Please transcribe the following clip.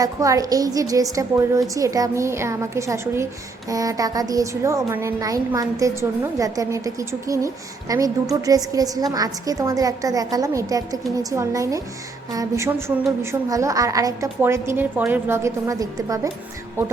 দেখো, আর এই যে ড্রেসটা পরে রয়েছি, এটা আমি আমাকে শাশুড়ি টাকা দিয়েছিল, মানে 9 মান্থের জন্য, যাতে আমি একটা কিছু কিনি। আমি দুটো ড্রেস কিনেছিলাম, আজকে তোমাদের একটা দেখালাম, এটা একটা কিনেছি অনলাইনে, ভীষণ সুন্দর, ভীষণ ভালো। আর আরেকটা পরের দিনের পরের ব্লগে তোমরা দেখতে পাবে, ওটা।